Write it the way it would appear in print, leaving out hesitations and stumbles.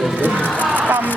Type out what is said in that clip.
Bam.